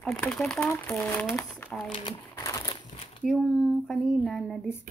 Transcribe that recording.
At pagkatapos ay yung kanina na